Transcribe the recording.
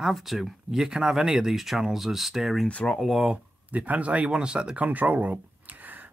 Have to. You can have any of these channels as steering, throttle, or depends how you want to set the controller up.